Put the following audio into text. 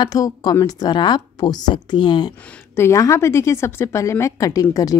हो कमेंट्स द्वारा आप पूछ सकती हैं। तो यहाँ पे देखिए सबसे पहले मैं कटिंग कर रही हूँ।